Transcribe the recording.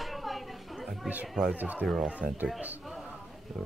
I'd be surprised if they're authentics. They're